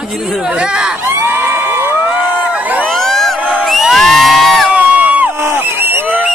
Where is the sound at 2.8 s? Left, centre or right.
Centre.